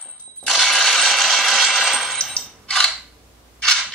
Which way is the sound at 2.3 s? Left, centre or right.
Centre.